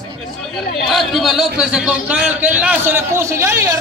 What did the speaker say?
Fátima López de Conkal, que el lazo le puso y ahí.